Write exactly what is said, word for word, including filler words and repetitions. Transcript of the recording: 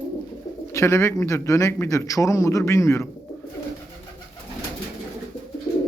Kelebek midir, dönek midir, çorum mudur bilmiyorum.